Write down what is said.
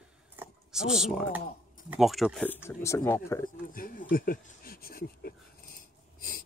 So smart. 剝咗皮，識唔識剝皮？